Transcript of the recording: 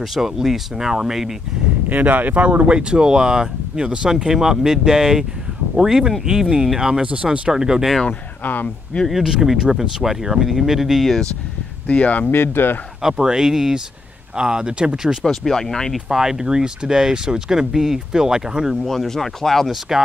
Or so, at least an hour maybe. And if I were to wait till the sun came up midday or even evening as the sun's starting to go down, you're just gonna be dripping sweat here. I mean, the humidity is the mid to upper 80s. The temperature is supposed to be like 95 degrees today, so it's gonna feel like 101. There's not a cloud in the sky.